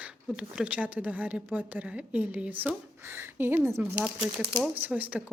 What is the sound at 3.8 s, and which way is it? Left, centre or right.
Speech, right.